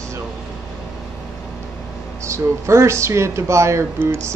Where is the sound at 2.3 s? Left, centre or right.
Right.